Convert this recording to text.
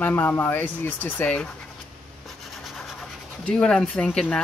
My mom always used to say, do what I'm thinking, not